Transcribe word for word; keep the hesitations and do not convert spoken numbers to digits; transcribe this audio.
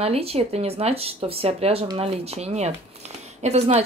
Наличии, это не значит, что вся пряжа в наличии. Нет. Это значит,